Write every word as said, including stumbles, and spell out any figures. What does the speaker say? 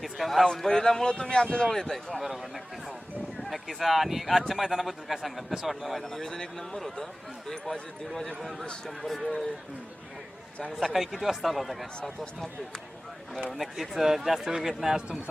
नक्कीच, कारण आज बैलामुळे तुम्ही आमच्या जवळ येत आहे. बरोबर, नक्कीच नक्कीच. आणि आजच्या मैदानाबद्दल काय सांगाल, कसं वाटलं मैदान? नियोजन एक नंबर होतं. एक वाजे दीड वाजेपर्यंत शंभर ग- चांगलं. सकाळी किती वाजता आला होता काय? सात वाजता आलतो. बरोबर, नक्कीच. अं, जास्त वेळ घेत नाही आज तुमचा.